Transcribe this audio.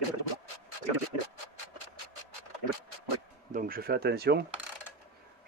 Donc je fais attention.